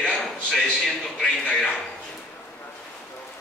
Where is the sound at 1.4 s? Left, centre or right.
Centre.